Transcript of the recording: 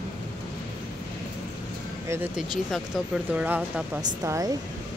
Edhe të gjitha këto për dhurata pastaj.